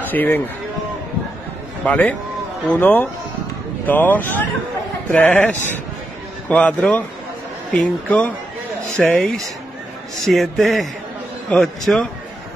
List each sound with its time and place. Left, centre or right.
0.0 s speech: left
1.9 s speech: centre
8.9 s speech: centre